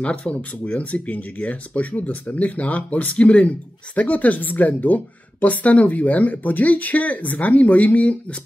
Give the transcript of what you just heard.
Smartfon obsługujący 5G spośród dostępnych na polskim rynku. Z tego też względu postanowiłem podzielić się z Wami moimi